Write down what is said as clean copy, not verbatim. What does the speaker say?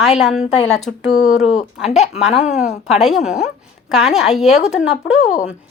Oil అంతా ఇలా చుట్టూరు, అంటే మనం పడయము కానీ అవి ఏగుతున్నప్పుడు.